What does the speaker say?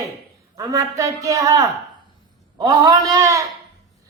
আমার তো টেহা অহনে।